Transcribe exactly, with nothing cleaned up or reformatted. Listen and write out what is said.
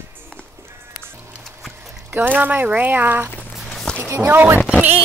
Going on my raft. Taking y'all with me.